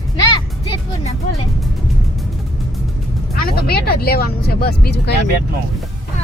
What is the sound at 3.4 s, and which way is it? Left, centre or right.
Speech, left.